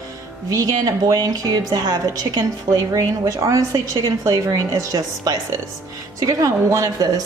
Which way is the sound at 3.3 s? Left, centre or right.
Right.